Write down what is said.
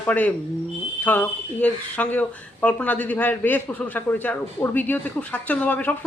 তারপরে ইয়ের সঙ্গেও কল্পনা দিদিভাইয়ের বেশ প্রশংসা করেছে। আর ওর ভিডিওতে খুব স্বাচ্ছন্দ্যভাবে সব।